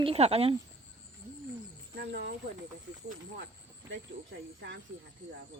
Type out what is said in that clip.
กินข้าวกันยัง น้ำน้องเพิ่นนี่ก็สิกุ้มฮอดได้จูบใส่อยู่3 4 5เทื่อพุ่น.